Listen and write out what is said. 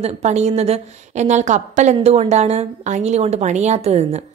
പണിയുന്നത്, എന്നാൽ കപ്പൽ എന്തുകൊണ്ടാണ് ആഞ്ഞിലി കൊണ്ട് പണിയാത്തതെന്ന്.